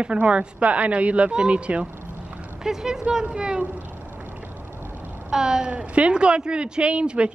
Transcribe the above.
Different horse, but I know you love Finny too. Because Finn's going through. Finn's going through the change with